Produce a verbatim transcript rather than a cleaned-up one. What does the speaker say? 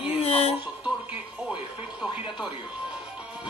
Y el famoso torque o efecto giratorio.